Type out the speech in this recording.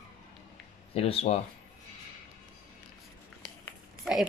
C'est le soir. Ça.